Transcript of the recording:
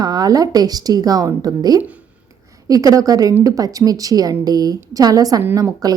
చాలా టేస్టీగా ఉంటుంది. ఇక్కడ ఒక 2 పచ్చిమిర్చి అండి, చాలా సన్న ముక్కలు.